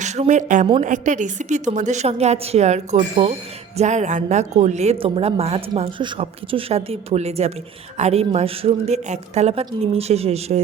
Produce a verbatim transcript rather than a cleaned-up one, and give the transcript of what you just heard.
মাশরুমের এমন একটা রেসিপি তোমাদের সঙ্গে আজ শেয়ার করব, যা রান্না করলে তোমরা মাছ মাংস সব কিছুর সাথেই ভুলে যাবে। আর এই মাশরুম দিয়ে এক থালা ভাত নিমিষে শেষ হয়ে।